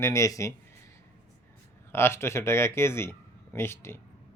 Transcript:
নিয়েছি। 800 টাকা কেজি মিষ্টি।